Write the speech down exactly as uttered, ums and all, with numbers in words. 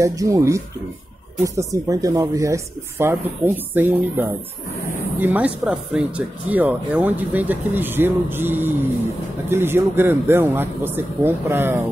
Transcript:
É de um litro, custa cinquenta e nove reais o fardo com cem unidades. E mais pra frente aqui, ó, é onde vende aquele gelo de... aquele gelo grandão lá que você compra.